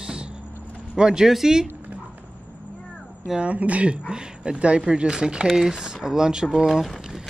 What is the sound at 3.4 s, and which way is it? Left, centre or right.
Speech, right.